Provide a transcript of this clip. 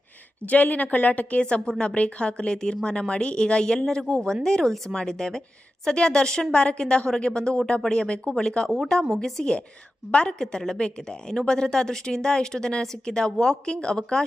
ಜೈಲಿನ ಕಳ್ಳಾಟಕ್ಕೆ ಸಂಪೂರ್ಣ ಬ್ರೇಕ್ ಹಾಕಲೇ ತೀರ್ಮಾನ ಮಾಡಿ ಈಗ ಎಲ್ಲರಿಗೂ ಒಂದೇ ರೂಲ್ಸ್ ಮಾಡಿದ್ದೇವೆ. ಸದ್ಯ ದರ್ಶನ್ ಬ್ಯಾರಕ್ಕಿಂದ ಹೊರಗೆ ಬಂದು ಊಟ ಪಡೆಯಬೇಕು. ಬಳಿಕ ಊಟ ಮುಗಿಸಿಯೇ ಬ್ಯಾರಕ್ಗೆ ತೆರಳಬೇಕಿದೆ. ಇನ್ನು ಭದ್ರತಾ ದೃಷ್ಟಿಯಿಂದ ಇಷ್ಟು ದಿನ ಸಿಕ್ಕಿದ ವಾಕಿಂಗ್ ಅವಕಾಶ.